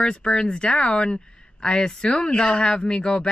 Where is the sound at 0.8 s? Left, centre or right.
Left.